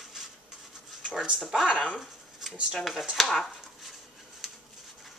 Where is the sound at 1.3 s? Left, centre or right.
Centre.